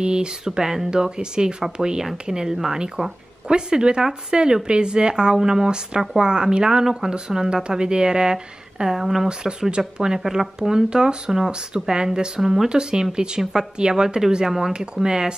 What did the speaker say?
Stupendo che si rifà poi anche nel manico. Queste due tazze le ho prese a una mostra qua a Milano quando sono andata a vedere una mostra sul Giappone per l'appunto. Sono stupende, sono molto semplici, infatti a volte le usiamo anche come